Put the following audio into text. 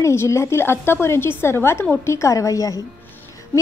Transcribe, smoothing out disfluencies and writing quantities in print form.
जिल्ह्यातील आत्तापर्यंतची सर्वात मोठी कारवाई आहे.